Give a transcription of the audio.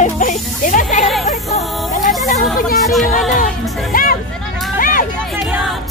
Di ba sa airport? Dala-dala ko kunyari yung ano. Love! Love!